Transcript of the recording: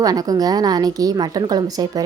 வணக்கங்க. நான் அன்றைக்கி மட்டன் குழம்பு செய்ய போகிறேன்.